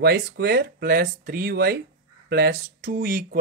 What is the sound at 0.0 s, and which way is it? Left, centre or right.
Speech, right.